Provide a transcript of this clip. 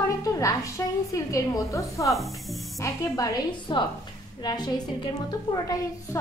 অনেকটা রাজশাহী সিল্কের মতো সফট, একেবারেই সফট, রাজশাহী সিল্কের মতো পুরোটাই।